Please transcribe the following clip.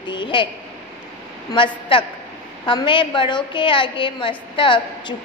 है। मस्तक, हमें बड़ों के आगे मस्तक।